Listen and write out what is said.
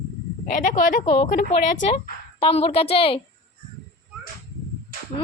এ দেখো, এ দেখো, ওখানে পড়ে আছে তাম্বুর কাছে।